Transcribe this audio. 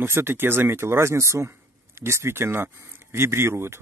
Но все-таки я заметил разницу. Действительно вибрирует.